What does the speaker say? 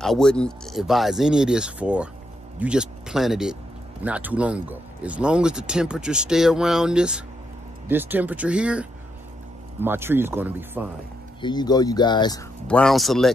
I wouldn't advise any of this for you just planted it not too long ago. As long as the temperature stay around this temperature here, my tree is gonna be fine. Here you go, you guys. Brown Select.